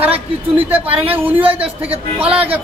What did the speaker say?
তারা কিছু নিতে পারে না, উনি ওই দেশ থেকে পালায় গেছে।